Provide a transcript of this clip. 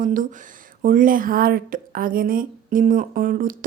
ಒಂದು ಒಳ್ಳೆ ಹಾರ್ಟ್, ಹಾಗೆಯೇ ನಿಮ್ಮ ಉತ್ತಮ.